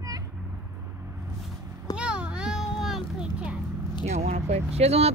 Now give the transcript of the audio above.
No, I don't want to play tag. You don't want to play? She doesn't want to.